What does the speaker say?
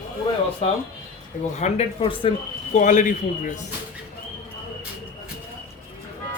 পুরো অসাম এবং 100% quality full dress.